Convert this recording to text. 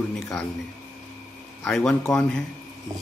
निकालने। I1 कौन है?